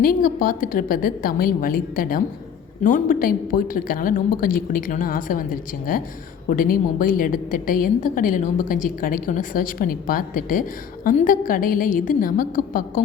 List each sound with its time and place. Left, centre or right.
0.0 s a woman's voice: left